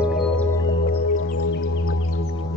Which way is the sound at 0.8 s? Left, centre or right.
Left.